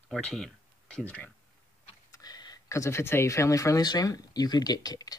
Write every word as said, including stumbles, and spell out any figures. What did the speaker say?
Or teen. Teen stream. Because if it's a family-friendly stream, you could get kicked.